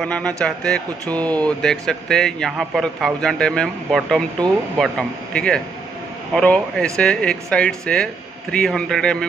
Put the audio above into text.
बनाना चाहते हैं कुछ देख सकते हैं, यहाँ पर 1000 mm bottom to bottom, ठीक है। और ऐसे एक साइड से 300 mm।